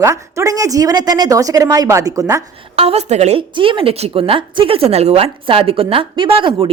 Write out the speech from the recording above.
തുടങ്ങിയ ജീവനെ തന്നെ ദോഷകരമായി ബാധിക്കുന്ന അവസ്ഥകളിൽ ജീവൻ രക്ഷിക്കുന്ന ചികിത്സ നൽകുവാൻ സാധിക്കുന്ന വിഭാഗം കൂടി.